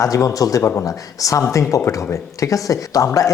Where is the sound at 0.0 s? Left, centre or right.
Left.